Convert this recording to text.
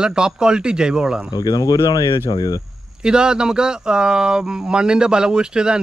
നല്ല top quality ജൈവവളമാണ്. Okay, നമുക്ക് ഒരു തവണ ചെയ്താൽ മതി. ഇത് നമുക്ക് മണ്ണിന്റെ ഫലഭൂയിഷ്ഠത.